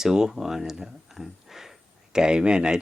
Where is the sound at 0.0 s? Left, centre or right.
Centre.